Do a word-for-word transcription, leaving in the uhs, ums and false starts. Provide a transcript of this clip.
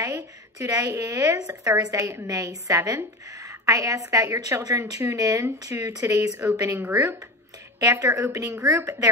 Today is Thursday, May seventh. I ask that your children tune in to today's opening group. After opening group, there